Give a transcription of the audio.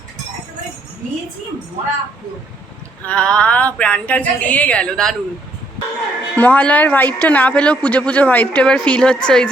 একেবারে ঘুমিয়েছি মরা পুরো। প্রাণটা জুড়িয়ে গেল, দারুণ। মহালয়ের ভাইবটা না পেলেও পুজো পুজো ভাইবটা এবার ফিল হচ্ছে। ওই।